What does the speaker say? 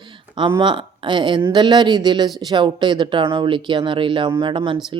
അമ്മ എന്തെല്ലാം രീതിയിൽ ഷൗട്ട് ചെയ്തിട്ടാണോ വിളിക്കുക എന്നറിയില്ല. അമ്മയുടെ മനസ്സിൽ.